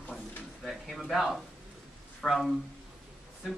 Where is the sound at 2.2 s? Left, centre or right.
Centre.